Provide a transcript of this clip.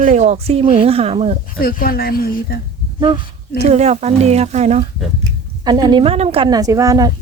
เลขออก4มื้อหรือ5มื้อ ซื้อก่อนหลายมืออยู่จ้ะ เนาะซื้อแล้วฝันดีค่ะใครเนาะ ครับ อันนี้มานำกันน่ะสิว่านะ